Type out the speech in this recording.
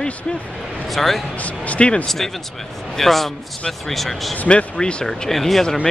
Smith? Sorry? Stephen Smith. Stephen Smith. Yes. From Smith Research. Smith Research, and he has an